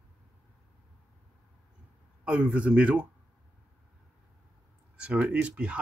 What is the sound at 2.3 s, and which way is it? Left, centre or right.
Speech, centre.